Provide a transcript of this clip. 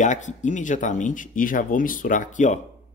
Aqui imediatamente e já vou misturar aqui, ó.